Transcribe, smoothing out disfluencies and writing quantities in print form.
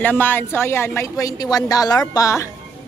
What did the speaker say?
Laman. So ayan, may $21 pa.